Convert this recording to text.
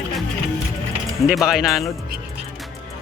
Hindi, baka inaanod.